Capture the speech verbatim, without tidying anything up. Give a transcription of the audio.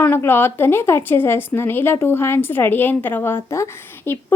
ఉన్న క్లాత్తోనే కట్ చేసేస్తున్నాను. ఇలా two hands ready అయిన తర్వాత ఇప్పుడు.